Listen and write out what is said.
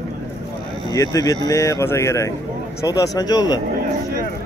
Yetib yetmay qolsa kerak. Savdosi qancha bo'ldi?